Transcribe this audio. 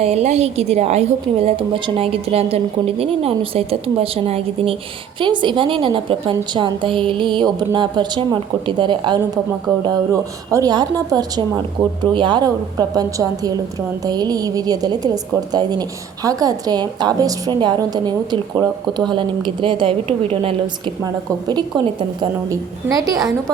ಎಲ್ಲ ಹೇಗಿದ್ದೀರಾ? I hope ನೀವೆಲ್ಲ ತುಂಬ ಚೆನ್ನಾಗಿದ್ದೀರಾ ಅಂತ ಅಂದ್ಕೊಂಡಿದ್ದೀನಿ. ನಾನು ಸಹಿತ ತುಂಬ ಚೆನ್ನಾಗಿದ್ದೀನಿ. ಫ್ರೆಂಡ್ಸ್, ಇವನೇ ನನ್ನ ಪ್ರಪಂಚ ಅಂತ ಹೇಳಿ ಒಬ್ಬರನ್ನ ಪರಿಚಯ ಮಾಡಿಕೊಟ್ಟಿದ್ದಾರೆ ಅನುಪಮ ಗೌಡ ಅವರು. ಅವ್ರು ಯಾರನ್ನ ಪರಿಚಯ ಮಾಡಿಕೊಟ್ರು, ಯಾರು ಅವ್ರ ಪ್ರಪಂಚ ಅಂತ ಹೇಳಿದ್ರು ಅಂತ ಹೇಳಿ ಈ ವಿಡಿಯೋದಲ್ಲಿ ತಿಳಿಸ್ಕೊಡ್ತಾ ಇದ್ದೀನಿ. ಹಾಗಾದರೆ ಆ ಬೆಸ್ಟ್ ಫ್ರೆಂಡ್ ಯಾರು ಅಂತ ನೀವು ತಿಳ್ಕೊಳ್ಳೋ ಕುತೂಹಲ ನಿಮಗಿದ್ರೆ ದಯವಿಟ್ಟು ವಿಡಿಯೋನ ಎಲ್ಲೂ ಸ್ಕಿಪ್ ಮಾಡೋಕ್ಕೆ ಹೋಗ್ಬೇಡಿ, ಕೊನೆ ತನಕ ನೋಡಿ. ನಟಿ.